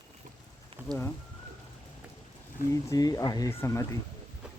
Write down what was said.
बघा, ही जी आहे समाधी.